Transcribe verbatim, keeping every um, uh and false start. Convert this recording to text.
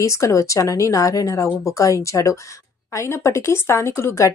తీసుకుని వచ్చానని నారాయణరావు బుకాయించాడు. అయినప్పటికీ స్థానికులు.